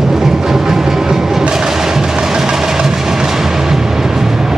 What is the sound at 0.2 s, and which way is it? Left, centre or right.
Music, centre.